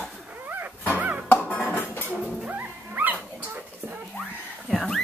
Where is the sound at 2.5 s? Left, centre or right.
Right.